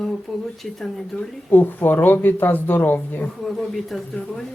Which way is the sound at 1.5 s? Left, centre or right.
Left.